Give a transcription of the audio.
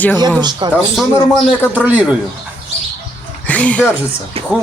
Дедушка, Та все нормально, я контролюю. Він держиться.